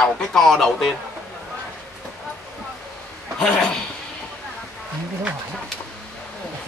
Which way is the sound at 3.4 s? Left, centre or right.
Centre.